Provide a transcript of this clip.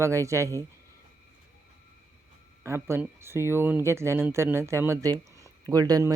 बघायचे आहे. आपण सुई ओवून घेतल्यानंतरनं त्यामध्ये गोल्डन.